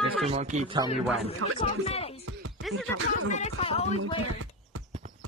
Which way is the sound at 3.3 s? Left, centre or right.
Left.